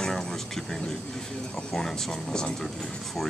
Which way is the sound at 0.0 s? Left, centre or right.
Centre.